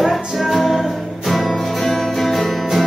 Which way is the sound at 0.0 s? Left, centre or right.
Centre.